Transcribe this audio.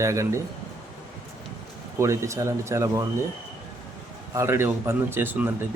ఆగండి. కోడి అయితే చాలా అంటే చాలా బాగుంది. ఆల్రెడీ ఒక పందెం చేస్తుందంటే.